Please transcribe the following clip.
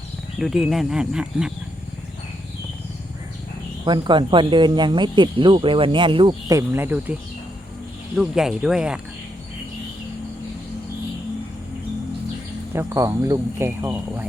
ดูดินั่นนั่นนั่นนั่น วันก่อนพอเดินยังไม่ติดลูกเลยวันนี้ลูกเต็มแล้วดูดิ ลูกใหญ่ด้วยอะ่ะ เจ้าของลุงแกห่อไว้